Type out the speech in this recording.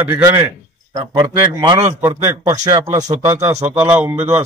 ठिकाणी प्रत्येक माणूस, प्रत्येक पक्ष आपला स्वतःचा स्वतःला उमेदवार.